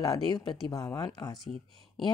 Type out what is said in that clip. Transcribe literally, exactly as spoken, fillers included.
प्रतिभावान आसीत्। यह।